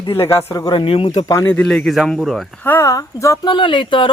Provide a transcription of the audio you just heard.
দিলে গাছের গোড়ায় নিয়মিত পানি দিলে কি জাম্বুরা হয়? হ্যাঁ, যত্ন লইলেই তো।